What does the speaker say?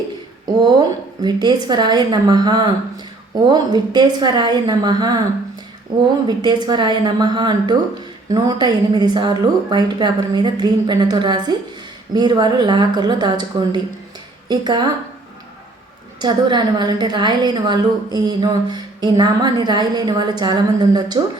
ఓం విఠేశ్వరాయ నమః, ఓం విఠేశ్వరాయ నమః, ఓం విఠేశ్వరాయ నమః అంటూ 108 సార్లు వైట్ పేపర్ మీద గ్రీన్ పెన్నుతో రాసి బీరువాలో లాకర్లో దాచుకోండి. ఇక చదువు రాని వాళ్ళు, అంటే రాయలేని వాళ్ళు, ఈ నామాన్ని రాయలేని వాళ్ళు చాలామంది ఉండొచ్చు.